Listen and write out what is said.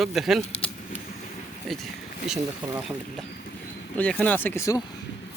দেখেন এই যে কি সুন্দর ফলন, আলহামদুলিল্লাহ। ওই যে এখানে আছে কিছু।